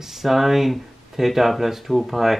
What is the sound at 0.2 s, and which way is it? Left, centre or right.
Speech, centre.